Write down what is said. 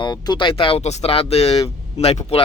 Tutaj te autostrady najpopularniejsze.